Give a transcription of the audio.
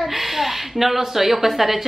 Non lo so, io questa ricetta.